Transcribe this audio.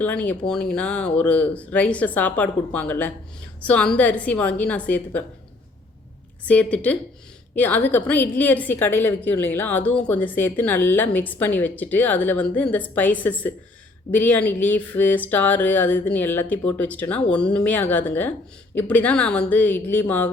நீங்கள் போனீங்கன்னா ஒரு ரைஸை சாப்பாடு கொடுப்பாங்கல்ல, ஸோ அந்த அரிசி வாங்கி நான் சேர்த்துப்பேன். சேர்த்துட்டு அதுக்கப்புறம் இட்லி அரிசி கடையில் விற்கும் இல்லைங்களா, அதுவும் கொஞ்சம் சேர்த்து நல்லா மிக்ஸ் பண்ணி வச்சுட்டு அதில் வந்து இந்த spices, biryani leaf, star, அது இதுன்னு எல்லாத்தையும் போட்டு வச்சுட்டோன்னா ஒன்றுமே ஆகாதுங்க. இப்படி தான் நான் வந்து இட்லி மாவு.